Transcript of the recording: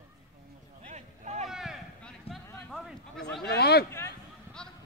Come on.